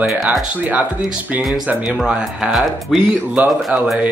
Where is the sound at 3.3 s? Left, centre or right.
Centre.